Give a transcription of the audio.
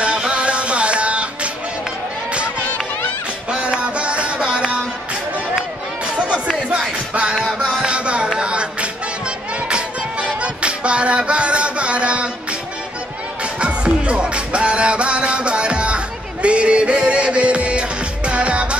Bara, bara. Bara, bara, bara. Só vocês, vai! Bara, bara, bara. Bara, bara, bara. Assim, ó. Bara, bara, bara. Bere, bere, bere. Bara, bara.